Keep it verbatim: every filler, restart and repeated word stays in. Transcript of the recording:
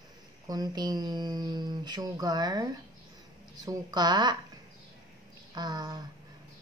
Kunting sugar, suka, ah,